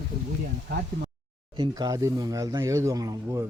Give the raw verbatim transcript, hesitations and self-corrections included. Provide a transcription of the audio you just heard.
கார்த்தி மாதத்தின் காதுன்னுவாங்க. அதில் தான் எழுதுவாங்களாம். ஓ.